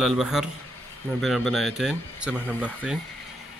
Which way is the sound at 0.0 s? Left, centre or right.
Centre.